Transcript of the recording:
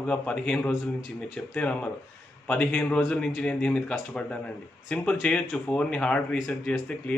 15 రోజుల నుంచి, మీరు చెప్తే నమ్మరు, 15 రోజుల నుంచి నేను దీని మీద కష్టపడ్డానండి. సింపుల్ చేయొచ్చు, ఫోన్ని హార్డ్ రీసెట్ చేస్తే క్లియర్.